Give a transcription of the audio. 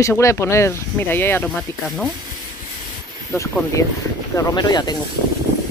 Estoy segura de poner, mira, ahí hay aromáticas, ¿no? 2,10. Pero romero ya tengo.